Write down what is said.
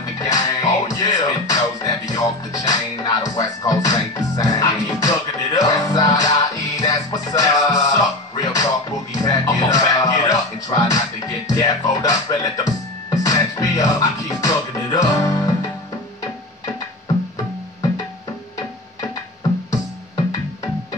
The game. Oh yeah. Spit flows that be off the chain. Now the West Coast ain't the same. I keep thugging it up. West Side IE, that's what's up. That's what's up. Real talk, boogie, back it up. Back it up. And try not to get gaffled up and let the snatch me up. I keep thugging it up.